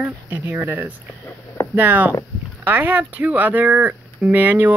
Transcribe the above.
And here it is. Now, I have two other manual